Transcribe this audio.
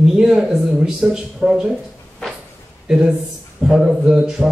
MIA is a research project. It is part of the